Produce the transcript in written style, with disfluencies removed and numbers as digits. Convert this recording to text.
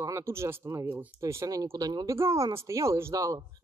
Она тут же остановилась. То есть она никуда не убегала, она стояла и ждала.